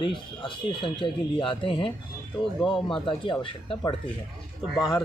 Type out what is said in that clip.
अस्थि संचय के लिए आते हैं तो गौ माता की आवश्यकता पड़ती है, तो बाहर।